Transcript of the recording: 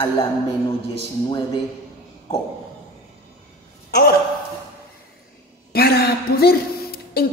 A la menos 19 coulomb. Ahora, para poder